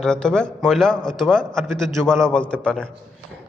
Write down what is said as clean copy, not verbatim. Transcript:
তবে ময়লা অথবা আরবিতে জুবালাও বলতে পারে।